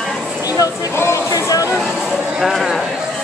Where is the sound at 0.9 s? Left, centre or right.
Left.